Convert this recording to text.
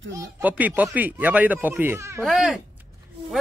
पप्पी पप्पी या बाई इथं पप्पी आहे.